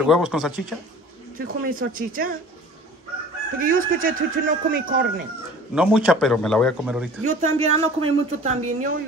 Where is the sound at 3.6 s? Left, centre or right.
Right.